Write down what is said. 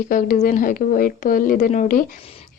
Design ಹಾಗೆ white pearl ಇದೆ ನೋಡಿ.